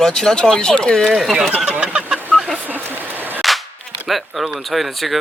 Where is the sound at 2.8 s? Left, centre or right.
Right.